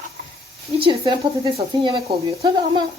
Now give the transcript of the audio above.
İçerisine patates atın, yemek oluyor. Tabi ama.